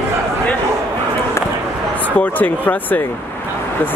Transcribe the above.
Sporting pressing. This